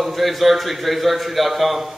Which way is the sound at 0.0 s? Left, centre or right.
Centre.